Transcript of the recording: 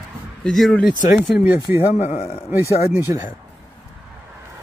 يديروا لي 90% فيها ما يساعدنيش الحال.